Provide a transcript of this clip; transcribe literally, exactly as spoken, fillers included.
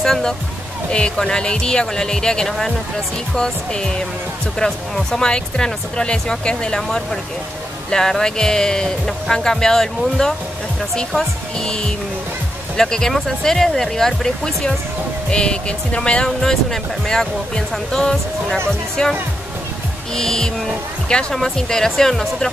Eh, con alegría, con la alegría que nos dan nuestros hijos, eh, su cromosoma extra, nosotros le decimos que es del amor porque la verdad que nos han cambiado el mundo nuestros hijos y lo que queremos hacer es derribar prejuicios, eh, que el síndrome de Down no es una enfermedad como piensan todos, es una condición y que haya más integración. Nosotros